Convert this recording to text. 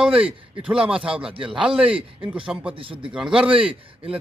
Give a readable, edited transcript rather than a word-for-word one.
यी ठुला माछाहरूलाई जेल हाल्दै, यिनको सम्पत्ति शुद्धिकरण गर्दै यिनलाई।